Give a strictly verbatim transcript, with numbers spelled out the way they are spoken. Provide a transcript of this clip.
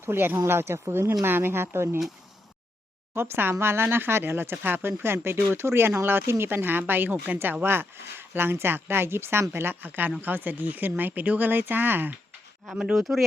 ทุเรียนของเราจะฟื้นขึ้นมาไหมคะต้นนี้ ครบสามวันแล้วนะคะ เดี๋ยวเราจะพาเพื่อนๆไปดูทุเรียนของเราที่มีปัญหาใบหุบกันจ้ะว่า หลังจากได้ยิบซ้ำไปแล้วอาการของเขาจะดีขึ้นไหมไปดูกันเลยจ้า พามาดูทุเรียน